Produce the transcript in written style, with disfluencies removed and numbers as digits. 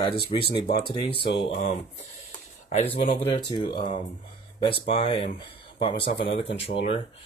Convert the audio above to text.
I just recently bought today, so I just went over there to Best Buy and bought myself another controller.